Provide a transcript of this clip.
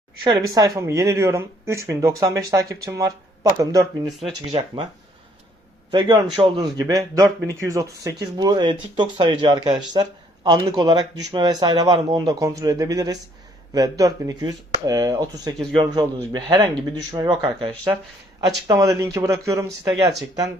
Şöyle bir sayfamı yeniliyorum. 3095 takipçim var. Bakın 4000'in üstüne çıkacak mı? Ve görmüş olduğunuz gibi 4238 bu TikTok sayıcı arkadaşlar. Anlık olarak düşme vesaire var mı onu da kontrol edebiliriz. Ve 4238 görmüş olduğunuz gibi herhangi bir düşme yok arkadaşlar. Açıklamada linki bırakıyorum. Site gerçekten